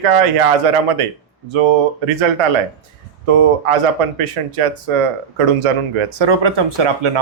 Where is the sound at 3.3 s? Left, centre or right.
Right.